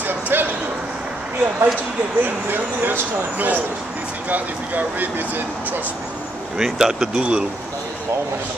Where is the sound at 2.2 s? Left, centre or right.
Right.